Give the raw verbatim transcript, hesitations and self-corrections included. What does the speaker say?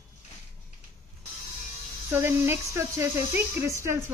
So then next వచ్చేసేసి crystals.